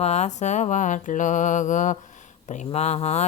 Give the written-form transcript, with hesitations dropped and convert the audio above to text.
वाटलं ग. प्रेमा.